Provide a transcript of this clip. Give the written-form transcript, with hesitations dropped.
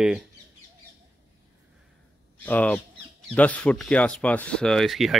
10 foot के आसपास इसकी हाइट।